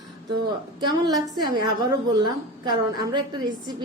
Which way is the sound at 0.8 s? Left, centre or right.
Centre.